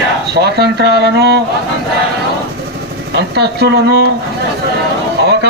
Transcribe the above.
స్వాతంత్రాలను, అంతస్తులను.